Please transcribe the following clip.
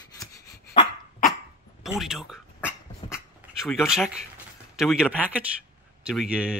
Bodhi dog. Should we go check? Did we get a package? Did we get...